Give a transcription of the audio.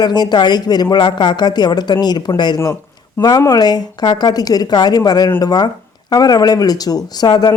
ഇറങ്ങി താഴേക്ക് വരുമ്പോൾ ആ കാക്കാത്തി അവിടെ തന്നെ ഇരിപ്പുണ്ടായിരുന്നു. വാ മോളെ, കാക്കാത്തിക്ക് ഒരു കാര്യം പറയാനുണ്ട്, വാ. അവർ അവളെ വിളിച്ചു. സാധാരണ.